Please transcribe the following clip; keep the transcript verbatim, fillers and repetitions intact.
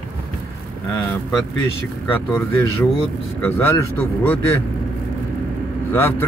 Подписчики, которые здесь живут, сказали, что вроде завтра.